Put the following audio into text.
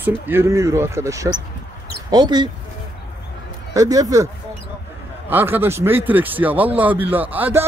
20 euro arkadaşlar. Hopi. Hep efe. Arkadaş Matrix ya vallahi billahi. Hadi.